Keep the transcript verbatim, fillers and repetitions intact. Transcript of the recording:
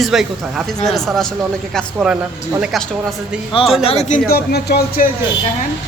হাফিজ ভাই কোথায়? হাফিজ ভাই স্যার আসলে অনেকে কাজ করে না, অনেক কাস্টমার আছে দেখি চলে হ্যাঁ, গাড়ি কিন্তু যায়, ফিরে যায়। আপনার চলছে, এই যে দেখেন।